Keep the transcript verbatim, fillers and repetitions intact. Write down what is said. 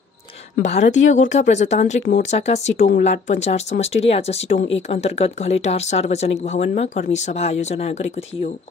भारतीय गोर्खा प्रजातान्त्रिक मोर्चाका सिटोङ लाटपञ्चार समष्टिले आज सिटोङ एक अन्तर्गत घलेटार सार्वजनिक भवनमा कर्मी सभा आयोजना गरेको थियो।